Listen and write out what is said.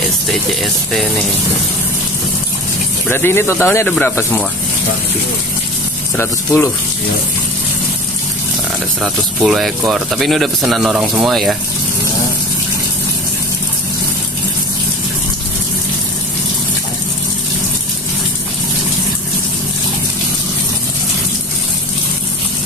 CST, CST nih. Berarti ini totalnya ada berapa semua? 110. Iya. Nah, ada 110 ekor. Tapi ini udah pesanan orang semua ya.